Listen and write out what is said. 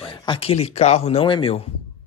Aquele carro não é meu.